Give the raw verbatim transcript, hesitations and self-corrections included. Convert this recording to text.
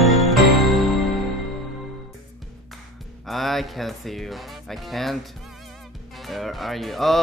I can't see you. I can't. Where are you? Oh.